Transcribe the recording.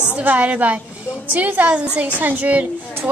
Divided by 2,600.